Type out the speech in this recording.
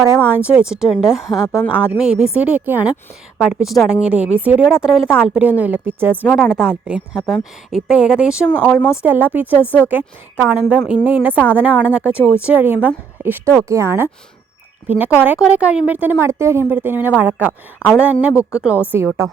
കുറേ വാങ്ങിച്ച് വെച്ചിട്ടുണ്ട്. അപ്പം ആദ്യമേ ABCD ഒക്കെയാണ് പഠിപ്പിച്ച് തുടങ്ങിയത്. ABCDയോട് അത്ര വലിയ താല്പര്യമൊന്നുമില്ല, പിക്ചേഴ്സിനോടാണ് താല്പര്യം. അപ്പം ഇപ്പം ഏകദേശം ഓൾമോസ്റ്റ് എല്ലാ പിക്ചേഴ്സും ഒക്കെ കാണുമ്പം ഇന്ന ഇന്ന സാധനമാണെന്നൊക്കെ ചോദിച്ചു കഴിയുമ്പം ഇഷ്ടമൊക്കെയാണ്. പിന്നെ കുറേ കുറേ കഴിയുമ്പോഴത്തേനും മടുത്ത് കഴിയുമ്പോഴത്തേനും പിന്നെ വഴക്കാവും. അവൾ തന്നെ ബുക്ക് ക്ലോസ് ചെയ്യും കേട്ടോ.